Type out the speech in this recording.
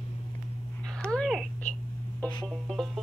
Heart.